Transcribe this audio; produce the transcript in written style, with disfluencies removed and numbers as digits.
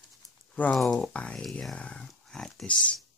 row I had this.